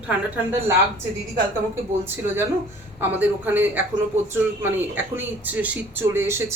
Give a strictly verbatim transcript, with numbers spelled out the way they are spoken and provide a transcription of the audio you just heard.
ঠান্ডা ঠান্ডা লাগছে। দিদি কালকে আমাকে বলছিল জানো, আমাদের ওখানে এখনো পর্যন্ত মানে এখনই শীত চলে এসেছে।